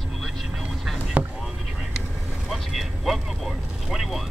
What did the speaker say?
We'll let you know what's happening on the train. Once again, welcome aboard 21.